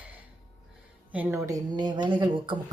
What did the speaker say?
என்னோட இன்னைய வேலைகள் ஒக்க.